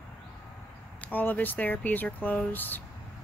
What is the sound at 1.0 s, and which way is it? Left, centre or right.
Speech, left.